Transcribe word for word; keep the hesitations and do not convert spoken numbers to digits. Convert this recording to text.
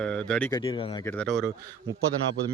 தடி கட்டியிருக்காங்க. கிட்டத்தட்ட ஒரு முப்பது நாற்பது.